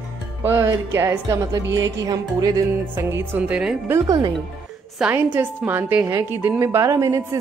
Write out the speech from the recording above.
पर क्या इसका मतलब ये है कि हम पूरे दिन संगीत सुनते रहें? बिल्कुल नहीं। साइंटिस्ट मानते हैं कि दिन में 12 मिनट से